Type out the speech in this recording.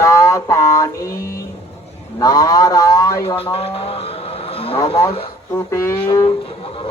পানি নারায়ণ নমস্তুতে।